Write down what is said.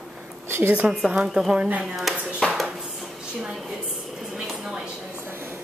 She just wants to honk the horn. I know, that's what she wants. She like it's because it makes noise. She likes that.